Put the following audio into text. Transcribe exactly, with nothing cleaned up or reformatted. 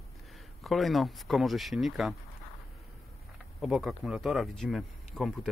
Kolejno w komorze silnika obok akumulatora widzimy komputer.